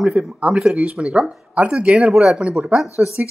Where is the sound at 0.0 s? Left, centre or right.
Centre.